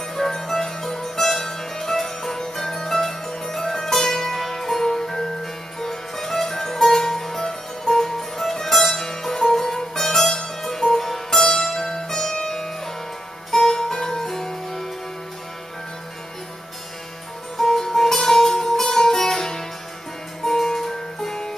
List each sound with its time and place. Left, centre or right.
0.1 s music: centre
11.3 s music: centre
17.6 s music: centre